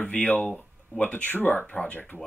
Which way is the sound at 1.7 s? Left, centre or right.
Left.